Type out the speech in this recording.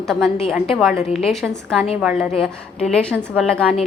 కొంతమంది అంటే వాళ్ళ రిలేషన్స్ కానీ, వాళ్ళ రిలేషన్స్ వల్ల కానీ.